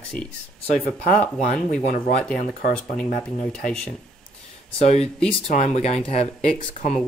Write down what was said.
Axes. So for part 1, we want to write down the corresponding mapping notation. So this time we're going to have x,